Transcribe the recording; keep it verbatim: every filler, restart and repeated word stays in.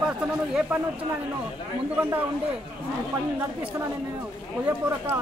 వస్తున్నాను. ఏ పని వచ్చినా నేను ముందుగుండా ఉండి పని నడిపిస్తున్నాను. నేను హృదయపూర్వక.